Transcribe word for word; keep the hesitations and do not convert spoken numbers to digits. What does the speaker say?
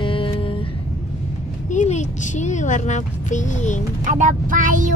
Ini lucu, warna pink. Ada payung.